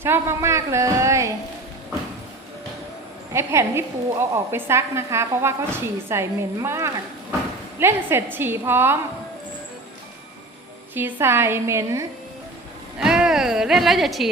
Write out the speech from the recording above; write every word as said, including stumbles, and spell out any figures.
ชอบมาก ๆ เลย ไอแผ่นที่ปูเอาออกไปซักนะคะ เพราะว่าเขาฉี่ใส่เหม็นมาก เล่นเสร็จฉี่พร้อม ฉี่ใส่เหม็น เออ เล่นแล้วอย่าฉี่